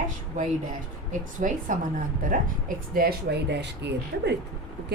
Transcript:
Y dash, XY ಸಮಾನಾಂತರ X dash Y ಡ್ಯಾಶ್ಗೆ ಅಂತ ಬರೀತೀವಿ. Okay.